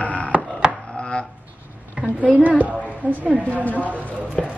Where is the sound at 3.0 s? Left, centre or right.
Right.